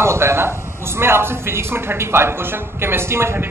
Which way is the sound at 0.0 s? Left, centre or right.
Right.